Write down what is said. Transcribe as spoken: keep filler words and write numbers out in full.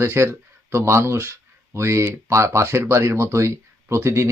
বাংলাদেশের তো মানুষ ওই পাশের বাড়ির মতোই প্রতিদিন।